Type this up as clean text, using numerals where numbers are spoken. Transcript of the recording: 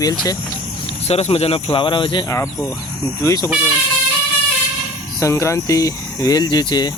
વેલ છે, સરસ મજાના ફ્લાવર આવે છે. આપ જોઈ શકો છો, સંક્રાંતિ વેલ જે છે.